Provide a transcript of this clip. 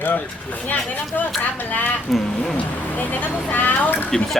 ยากเลยน้ำโทรศัพท์มันละ อืม เล่นแต่น้ำผู้สาว จิ้มแซ่บ